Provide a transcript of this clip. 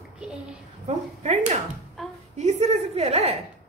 അപ്പം കഴിഞ്ഞോ? Easy recipe അല്ലേ?